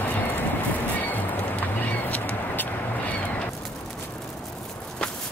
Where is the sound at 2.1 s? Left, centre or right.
Left.